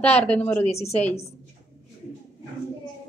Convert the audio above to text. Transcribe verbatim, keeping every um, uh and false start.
Tarde, número dieciséis.